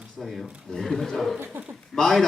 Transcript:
속상해요. 네. 자, My.